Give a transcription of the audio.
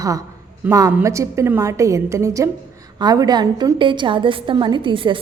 మా అమ్మ చెప్పిన మాట ఎంత నిజం! ఆవిడ అంటుంటే చాదస్తం అని తీసేస్తారు.